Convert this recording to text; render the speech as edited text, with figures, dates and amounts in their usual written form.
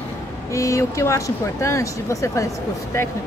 E o que eu acho importante de você fazer esse curso técnico